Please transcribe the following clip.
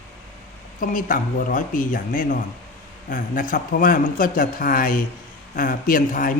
ก็ไม่ต่ำกว่า100 ปีอย่างแน่นอน นะครับ เพราะว่ามันก็จะถ่ายเปลี่ยนถ่าย